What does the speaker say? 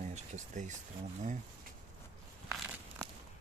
Jeszcze z tej strony.